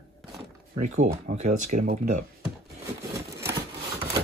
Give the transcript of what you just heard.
Very cool. Okay, let's get them opened up.